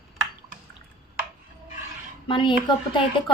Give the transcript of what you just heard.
మనం ఏ కప్పుతో అయితే